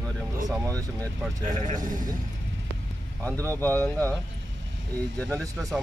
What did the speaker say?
ఆధ్వర్యంలో సమావేశం ఏర్పాటు చేయడం జరిగింది. అందులో భాగంగా ఈ జర్నలిస్టుల